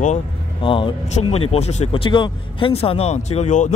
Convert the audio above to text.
충분히 보실 수 있고, 지금 행사는 지금 요.